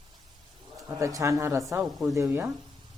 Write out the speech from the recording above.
आता छान हा रस्सा उकळू देऊया.